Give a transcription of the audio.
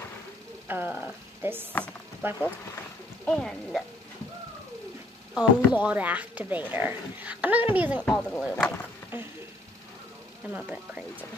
This blindfold, and a lot of activator. I'm not going to be using all the glue, like, I'm a bit crazy.